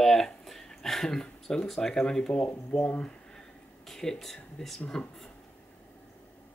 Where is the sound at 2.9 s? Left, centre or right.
Centre.